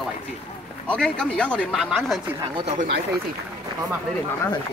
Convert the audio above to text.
位置。OK，咁而家我哋慢慢向前行，我就去買飛先，好嘛？你哋慢慢向前。